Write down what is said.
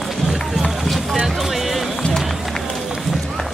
C'est à temps réel.